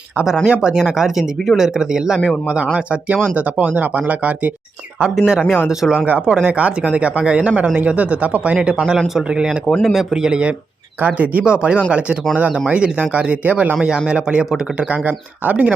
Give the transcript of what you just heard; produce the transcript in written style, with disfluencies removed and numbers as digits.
அப்போ ரம்யா பார்த்தீங்கன்னா, கார்த்தி இந்த வீடியோவில் இருக்கிறது எல்லாமே உண்மை தான், ஆனால் சத்தியமாக அந்த தப்பை வந்து நான் பண்ணல கார்த்தி அப்படின்னு ரம்யா வந்து சொல்லுவாங்க. அப்போ உடனே கார்த்திக் வந்து கேட்பாங்க, என்ன மேடம் நீங்கள் வந்து அந்த தப்பை பண்ணிட்டு பண்ணலன்னு சொல்கிறீங்களே, எனக்கு ஒன்றுமே புரியலையே. கார்த்தி தீபாவை பழிவாங்க அழைச்சிட்டு போனது அந்த மைதிலி தான் கார்த்தி, தேவையில்லாமல் என் மேலே பழிய போட்டுக்கிட்டு இருக்காங்க அப்படிங்கிற.